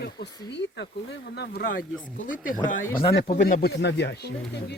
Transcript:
Освіта, коли вона в радість, коли ти граєшся, Вона не повинна бути нав'язчивою. Коли ти.